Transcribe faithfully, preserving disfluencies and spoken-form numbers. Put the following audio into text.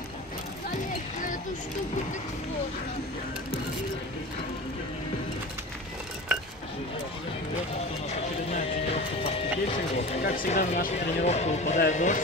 Залезть на эту штуку так сложно. Привет, у нас очередная тренировка по стикфишингу. Как всегда, на нашу тренировку выпадает дождь.